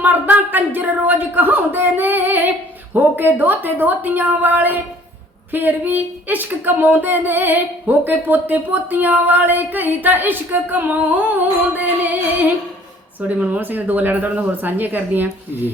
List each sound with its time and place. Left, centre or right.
0.0 s speech: right
13.2 s speech: right